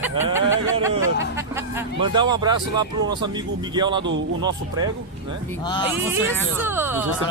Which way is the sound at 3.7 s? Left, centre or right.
Centre.